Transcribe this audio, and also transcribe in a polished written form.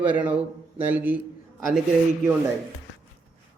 ഭരണവും നൽകി അനുഗ്രഹിക്കുകയുണ്ടായി.